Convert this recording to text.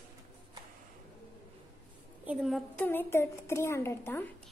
இது மொத்தமே 300 தான்.